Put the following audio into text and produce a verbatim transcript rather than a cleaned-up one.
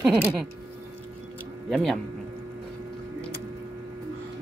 Yum yum.